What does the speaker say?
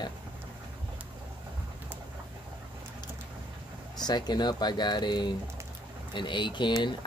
Second up, I got an Acan.